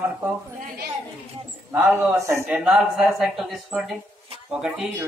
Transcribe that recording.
మనకు నాలుగో వరుస అంటే 4 సహజ సంఖ్యలు తీసుకోండి. 1, 2.